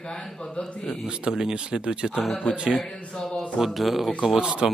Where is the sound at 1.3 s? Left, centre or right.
Right.